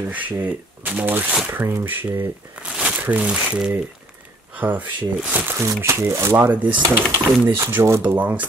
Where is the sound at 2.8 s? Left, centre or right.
Centre.